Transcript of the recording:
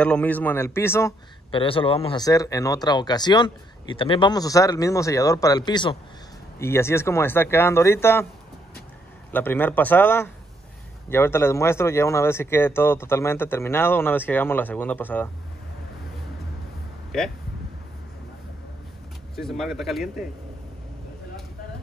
Lo mismo en el piso, pero eso lo vamos a hacer en otra ocasión. Y también vamos a usar el mismo sellador para el piso. Y así es como está quedando ahorita la primera pasada. Ya ahorita les muestro, ya una vez que quede todo totalmente terminado, una vez que hagamos la segunda pasada. ¿Qué? Sí, se marca, está caliente.